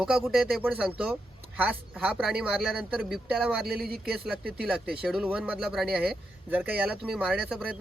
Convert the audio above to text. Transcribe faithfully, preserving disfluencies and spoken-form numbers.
धोका कुठे आहे ते पण सांगतो. हा हा प्राणी मारल्यानंतर बिबट्याला मारलेली जी केस लागते ती लागते. शेड्यूल वन मधला प्राणी आहे. जर का याला तुम्ही मारण्याचा प्रयत्न.